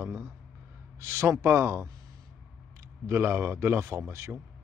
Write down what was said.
S'empare de l'information.